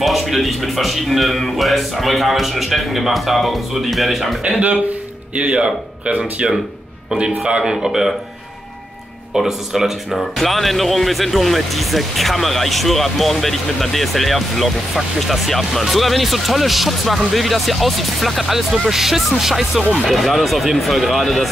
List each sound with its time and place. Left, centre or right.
0.0 s speech: centre
4.5 s speech: right; by 7.7 s centre
7.7 s speech: centre
9.3 s speech: centre